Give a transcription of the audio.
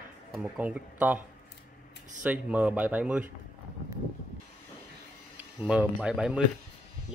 Và một con Victor C M770 M770.